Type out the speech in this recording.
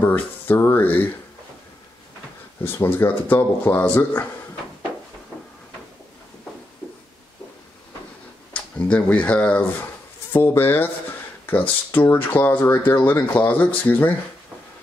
Number 3. This one's got the double closet. And then we have full bath. Got storage closet right there, linen closet, excuse me.